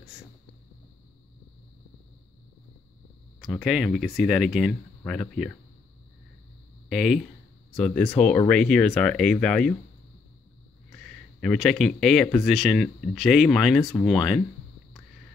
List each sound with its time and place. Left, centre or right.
3.5 s speech: centre
6.9 s speech: centre
11.4 s speech: centre